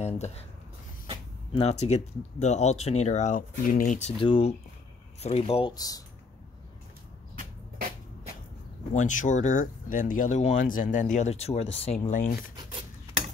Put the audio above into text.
And now to get the alternator out, you need to do 3 bolts, one shorter than the other ones, and then the other two are the same length.